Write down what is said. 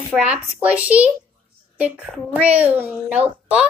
Frap squishy, the Crew notebook.